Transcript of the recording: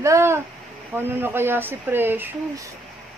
La, ano na kaya si Precious?